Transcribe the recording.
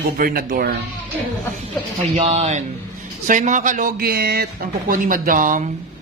Gobernador. Ayan. So yun mga kalugit, ang kuko ni Madam.